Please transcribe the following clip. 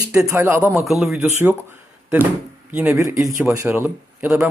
Hiç detaylı adam akıllı videosu yok. Dedim yine bir ilki başaralım. Ya da ben